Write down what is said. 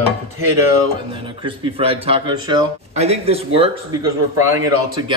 Potato, and then a crispy fried taco shell. I think this works because we're frying it all together.